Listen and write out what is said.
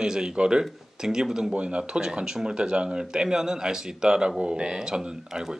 이제 이거를 등기부등본이나 토지 건축물 대장을 떼면은 알 수 있다라고 저는 알고.